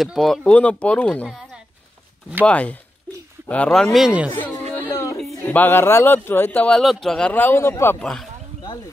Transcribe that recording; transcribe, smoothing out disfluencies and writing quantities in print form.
Por uno por uno. Vaya. Agarró al Minions. Va a agarrar al otro, ahí estaba el otro. Agarra uno, papá.